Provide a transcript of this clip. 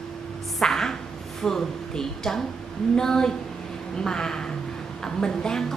Xã, phường, thị trấn nơi mà mình đang có.